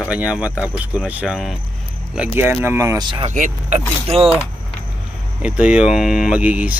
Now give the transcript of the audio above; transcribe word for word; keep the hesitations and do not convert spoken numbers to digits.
Kanya matapos ko na siyang lagyan ng mga socket. At ito, ito yung magiging.